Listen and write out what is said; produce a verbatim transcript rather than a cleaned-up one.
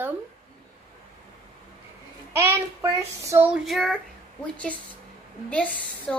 And first soldier, which is this.